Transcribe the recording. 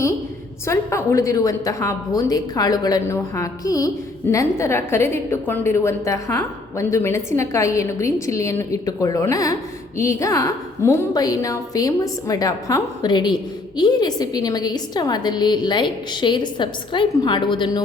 ಸ್ವಲ್ಪ ಉಳಿದಿರುವಂತಹ ಬೂಂದಿ ಕಾಳುಗಳನ್ನು ಹಾಕಿ, ನಂತರ ಕರೆದಿಟ್ಟುಕೊಂಡಿರುವಂತಹ ಒಂದು ಮೆಣಸಿನಕಾಯಿಯನ್ನು, ಗ್ರೀನ್ ಚಿಲ್ಲಿಯನ್ನು ಇಟ್ಟುಕೊಳ್ಳೋಣ. ಈಗ ಮುಂಬೈನ ಫೇಮಸ್ ವಡಾಪಾವ್ ರೆಡಿ. ಈ ರೆಸಿಪಿ ನಿಮಗೆ ಇಷ್ಟವಾದಲ್ಲಿ like, share, subscribe ಮಾಡುವುದನ್ನು.